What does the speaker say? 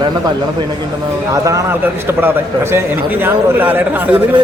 തല്ലണ സീനൊക്കെ ഉണ്ടെന്നാ. അതാണ് ആൾക്കാർക്ക് ഇഷ്ടപ്പെടാതെ. പക്ഷെ എനിക്ക് ഞാൻ ഒരു ലാലേട്ടൻ.